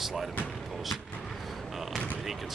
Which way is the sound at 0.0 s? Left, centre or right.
Centre.